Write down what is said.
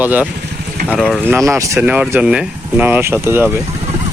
বাজার, আর ওর নানা আসছে নেওয়ার জন্যে, নানার সাথে যাবে।